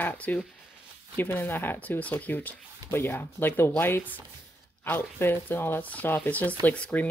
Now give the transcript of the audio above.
Hat too. Keeping in the hat too is so cute. But yeah, like the whites outfits and all that stuff, it's just like screaming.